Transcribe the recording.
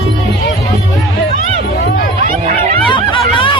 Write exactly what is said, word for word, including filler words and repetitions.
เอาเลย